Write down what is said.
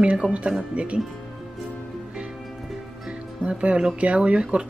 Miren cómo están de aquí. Pues lo que hago yo es cortar.